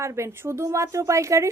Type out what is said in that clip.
পারবেন, শুধুমাত্র পাইকারি।